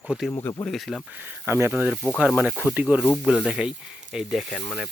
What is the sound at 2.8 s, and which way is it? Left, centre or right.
Speech, right.